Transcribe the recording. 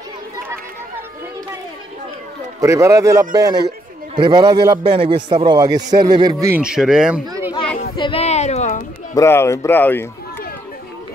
Preparatela bene questa prova che serve per vincere. È severo. Bravi, bravi.